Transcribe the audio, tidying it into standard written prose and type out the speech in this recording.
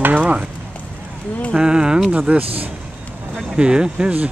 We arrived. And this here is